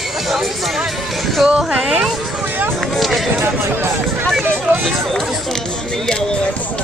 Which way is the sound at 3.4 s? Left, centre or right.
Right.